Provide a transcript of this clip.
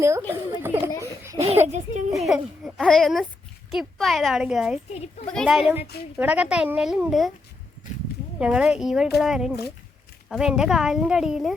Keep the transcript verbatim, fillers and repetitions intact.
അതെ, ഒന്ന് സ്കിപ്പായതാണ് ഗായ്സ്. എന്തായാലും ഇവിടൊക്കെ തെന്നലുണ്ട്. ഞങ്ങൾ ഈ വഴി കൂടെ വരുന്നുണ്ട്. അപ്പോൾ എന്റെ കാലിന്റെ അടിയിൽ.